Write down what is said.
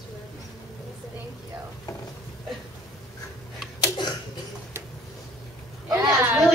Thank you. Oh, yeah, it's really